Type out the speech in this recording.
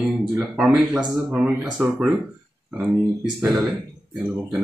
যিবিলাক formal class আছে, formal ক্লাছৰ উপৰিও আমি পিছবেলালৈ তেওঁলোকক।